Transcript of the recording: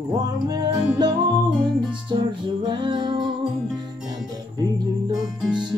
Warm and low when the stars around, and I really love to see.